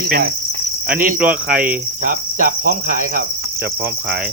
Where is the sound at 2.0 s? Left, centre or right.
Right.